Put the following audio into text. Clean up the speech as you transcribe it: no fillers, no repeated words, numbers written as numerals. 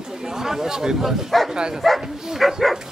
Was reden wir? Scheiße.